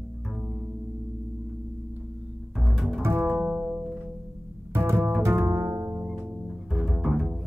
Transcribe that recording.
(no speech)